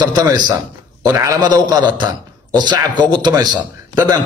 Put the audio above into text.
Tartamaysaan ood calamada u qaadataan ood shacabka ugu tumaysaan dad aan.